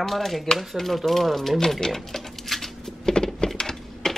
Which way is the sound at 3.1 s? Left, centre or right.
Centre.